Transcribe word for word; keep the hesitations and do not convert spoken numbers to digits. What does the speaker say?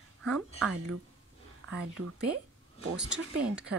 हम आलू आलू पे पोस्टर पेंट कर।